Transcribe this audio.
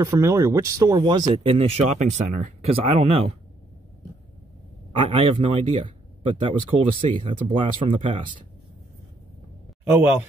Are familiar, which store was it in this shopping center? Because I don't know. I have no idea. But that was cool to see. That's a blast from the past. Oh well.